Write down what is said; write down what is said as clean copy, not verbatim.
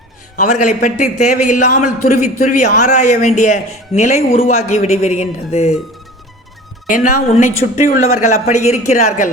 அவர்களை பற்றி தேவையில்லாமல் துருவி துருவி ஆராய வேண்டிய நிலை உருவாகி விடுகின்றது. ஏன்னா உன்னை சுற்றியுள்ளவர்கள் அப்படி இருக்கிறார்கள்.